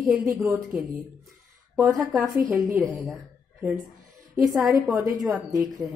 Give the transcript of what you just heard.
Healthy growth के लिए पौधा काफ़ी हेल्दी रहेगा। फ्रेंड्स, ये सारे पौधे जो आप देख रहे हैं।